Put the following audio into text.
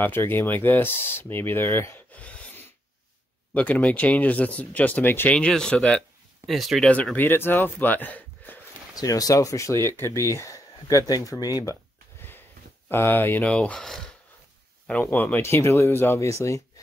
After a game like this, maybe they're looking to make changes just to make changes so that history doesn't repeat itself. But, you know, selfishly, it could be a good thing for me. But, you know, I don't want my team to lose, obviously.